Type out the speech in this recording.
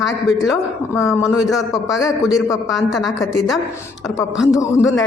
ಹಾಕಿಬಿಟ್ಲು. ಮನು ಇದ್ರ ಅವ್ರ ಪಪ್ಪಾಗ ಕುಡೀರ್ ಪಪ್ಪ ಅಂತ ಅನ್ನಕತ್ತಿದ್ದ. ಅವ್ರ ಪಪ್ಪಂದು ಒಂದು.